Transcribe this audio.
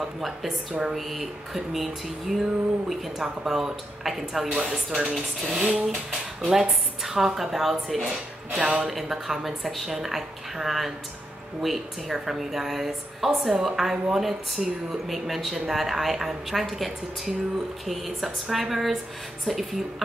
What this story could mean to you. We can talk about, I can tell you what the story means to me. Let's talk about it down in the comment section. I can't wait to hear from you guys. Also, I wanted to make mention that I am trying to get to 2K subscribers. So if you